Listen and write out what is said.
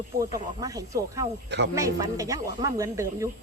ปู่ต้องออกมาให้โศกเฮา ครับ ในฝันก็ยังออกมาเหมือนเดิมอยู่